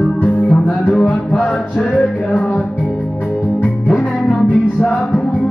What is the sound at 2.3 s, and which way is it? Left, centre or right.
Music, left.